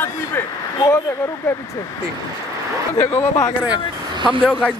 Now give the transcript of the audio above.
वो देखो रुक गए पीछे, देखो वो भाग रहे हैं। हम देखो गाइस।